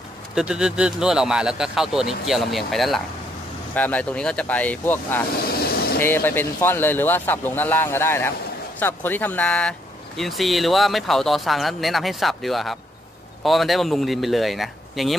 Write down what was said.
ตึ๊ดตึ๊ดตึ๊ดนวดออกมาแล้วก็เข้าตัวนี้เกลียวลำเลียงไปด้านหลัง ไปอะไรตรงนี้ก็จะไปพวก เทไปเป็นฟ่อนเลยหรือว่าสับลงด้านล่างก็ได้นะครับสับคนที่ทำนาอินทรีย์หรือว่าไม่เผาตอซังนั้นแนะนำให้สับดีกว่าครับ เพราะว่ามันได้บำรุงดินไปเลยนะอย่างนี้